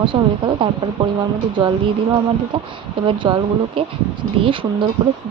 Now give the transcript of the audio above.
কষা হয়ে গেল, তারপরে পরিমাণ মতো জল দিয়ে দিল আমার দিদা। এবার জলগুলোকে দিয়ে সুন্দর করে।